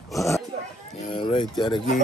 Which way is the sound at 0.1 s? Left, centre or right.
Centre.